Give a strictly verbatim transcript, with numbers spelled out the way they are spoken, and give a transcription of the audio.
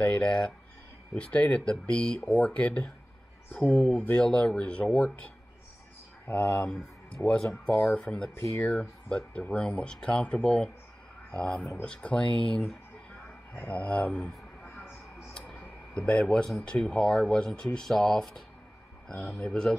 Stayed at. We stayed at the Bee Orchid Pool Villa Resort. Um, it wasn't far from the pier, but the room was comfortable. Um, it was clean. Um, the bed wasn't too hard, wasn't too soft. Um, it was okay.